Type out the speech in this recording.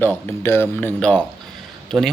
ดอกเดิมๆ1ดอก ตัวนี้